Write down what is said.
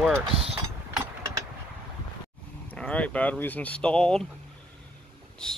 Works. All right, battery's installed. It's